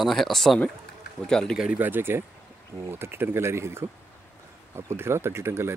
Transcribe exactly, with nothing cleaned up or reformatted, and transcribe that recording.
आना है असम में, वो क्या ऑलरेडी गाड़ी पे आ जाए क्या है, वो थर्टी टन का लैरी है। देखो आपको दिख रहा है थर्टी टन का लैरी।